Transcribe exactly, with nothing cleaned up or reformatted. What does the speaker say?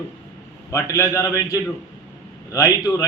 Fertiliser ధర పెంచిండ్రు. రైతు.